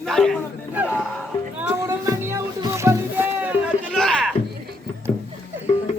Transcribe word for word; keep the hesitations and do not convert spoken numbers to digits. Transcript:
நான் உடனே நீயே விட்டுக்கோ பாருங்க.